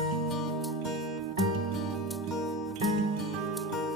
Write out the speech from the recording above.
(no speech)